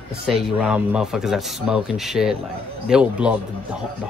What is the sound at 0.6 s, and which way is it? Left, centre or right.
Speech, centre.